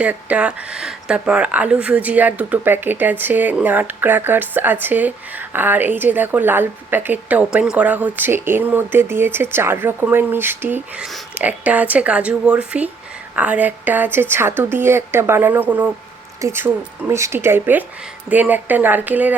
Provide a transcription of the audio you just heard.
একটা, তারপর আলু ভুজিয়ার দুটো প্যাকেট আছে, নাট ক্র্যাকার্স আছে। আর এই যে দেখো লাল প্যাকেটটা ওপেন করা হচ্ছে, এর মধ্যে দিয়েছে 4 রকমের মিষ্টি। একটা আছে কাজু বরফি, আর একটা আছে ছাতু দিয়ে একটা বানানো কোনো কিছু মিষ্টি টাইপের, দেন একটা নারকেলের।